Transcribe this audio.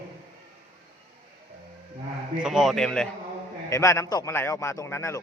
ส้มโอเต็มเลย เห็นป่ะน้ำตกมันไหลออกมาตรงนั้นนะลูก